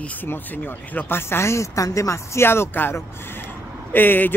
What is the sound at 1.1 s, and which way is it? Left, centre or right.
Speech, left.